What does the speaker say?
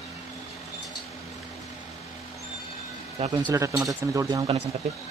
तार को इंसुलेटर की मदद से मैं जोड़ दिया हूँ कनेक्शन करके।